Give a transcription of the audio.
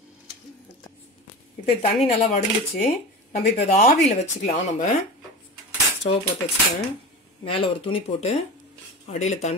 இப்போ தண்ணி நல்லா வடிஞ்சிச்சு. நம்ம இப்போ இதை ஆவியில் வச்சுக்கலாம். நம்ம ஸ்டவ் பற்ற வச்சுட்டேன். மேலே ஒரு துணி போட்டு அடியில் தண்ணி.